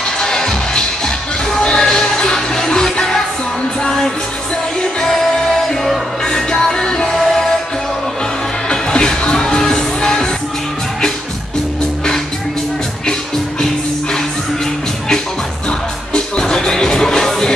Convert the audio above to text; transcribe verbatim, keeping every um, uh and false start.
Sometimes saying, hey, oh, gotta let go.